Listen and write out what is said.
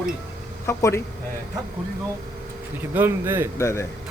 탑고리? 네, 탑 고리도 이렇게 넣었는데 네네.